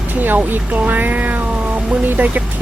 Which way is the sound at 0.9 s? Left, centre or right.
Right.